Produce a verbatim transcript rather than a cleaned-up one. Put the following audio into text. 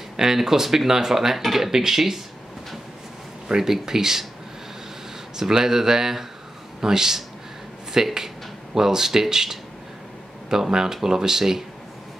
And of course, a big knife like that, you get a big sheath. Very big piece of leather there. Nice, thick, well stitched, belt mountable obviously.